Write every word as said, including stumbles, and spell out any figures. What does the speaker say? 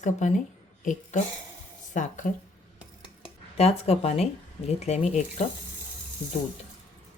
कपाने एक कप साखर, त्याच कपाने घेतले मी एक कप दूध.